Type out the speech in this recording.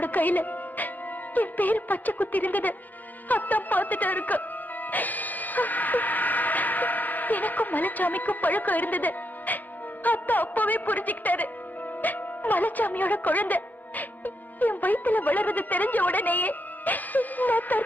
கையில என் பேரு பச்சை குத்தி இருந்தது அத்தான் பார்த்துட்டா இருக்கு. எனக்கும் மலைச்சாமிக்கும் பழக்கம் இருந்தது. அத்தா அப்பவே புரிஞ்சுக்கிட்டாரு. மலைச்சாமியோட குழந்தை என் வயித்துல வளர்றது தெரிஞ்ச உடனேயே நான்.